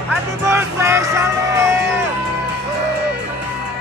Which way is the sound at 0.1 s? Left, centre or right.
Centre.